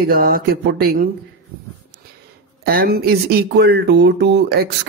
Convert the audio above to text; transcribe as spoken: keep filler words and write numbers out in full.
कि putting m is equal to two x.